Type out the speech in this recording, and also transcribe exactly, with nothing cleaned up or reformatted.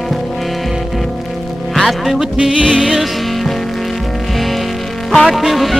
Eyes filled with tears, heart filled with